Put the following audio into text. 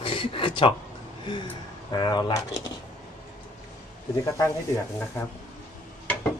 กระจอก เอาละ ทีนี้ก็ตั้งให้เดือดนะครับ